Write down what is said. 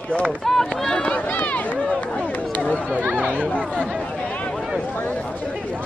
Go. Looks like it, you know what I mean?